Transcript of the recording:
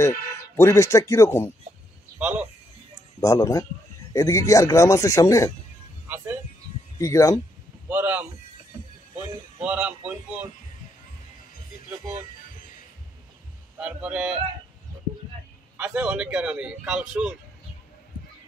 পরিবেশটা কিরকম? ভালো। ভালো না? এদিকে কি আর গ্রাম আছে সামনে? আছে। কি গ্রাম? বরাম, বরাম, পৈনপুর, চিত্রকূট, তারপরে আছে অনেক গ্রামে, কালসুর।